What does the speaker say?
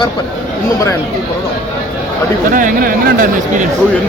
ഒന്നും പറയാനില്ല, സൂപ്പർ കേട്ടോ, അടിപൊളി. ചേട്ടാ, എങ്ങനെ ഉണ്ടായിരുന്നു എക്സ്പീരിയൻസ്? ഓ, എന്ത്.